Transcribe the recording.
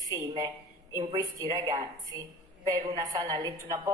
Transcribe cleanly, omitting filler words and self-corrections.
Seme in questi ragazzi per una sana lettura.